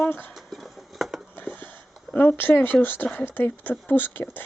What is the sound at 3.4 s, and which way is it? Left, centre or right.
Speech, left.